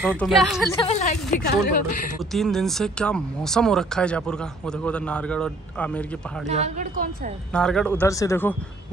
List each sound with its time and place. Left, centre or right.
0.2 s speech: centre
0.7 s a woman's voice: left
2.3 s speech: centre
6.4 s a woman's voice: right
7.5 s speech: centre